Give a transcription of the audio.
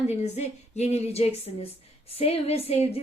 Kendinizi yenileyeceksiniz. Sev ve sevdir.